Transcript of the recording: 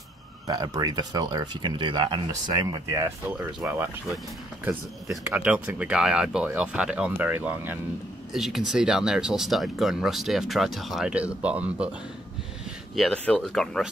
Better breather filter if you're going to do that, and the same with the air filter as well, actually, because I don't think the guy I bought it off had it on very long, and as you can see down there, it's all started going rusty. I've tried to hide it at the bottom, but yeah, the filter's gone rusty.